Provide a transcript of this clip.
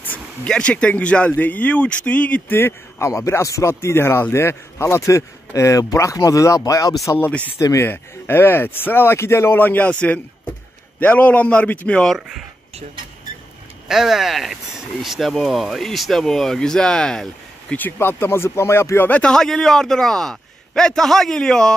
Gerçekten güzeldi. İyi uçtu, iyi gitti. Ama biraz suratlıydı herhalde. Halatı bırakmadı da bayağı bir salladı sistemi. Evet, sıradaki deli olan gelsin. Deli olanlar bitmiyor. Evet, işte bu, işte bu. Güzel. Küçük bir atlama zıplama yapıyor ve Taha geliyor ardına. Ve Taha geliyor.